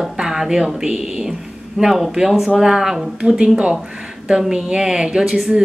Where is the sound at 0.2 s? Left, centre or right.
Centre.